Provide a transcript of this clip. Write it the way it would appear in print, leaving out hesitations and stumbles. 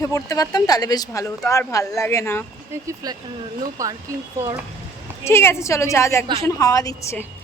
পড়তে পারতাম তাহলে বেশ ভালো হতো, আর ভাল লাগে না। No parking for. ঠিক আছে চলো যা যাক, ভীষণ হাওয়া দিচ্ছে।